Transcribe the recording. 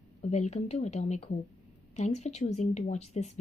Welcome to Atomic Hope. Thanks for choosing to watch this.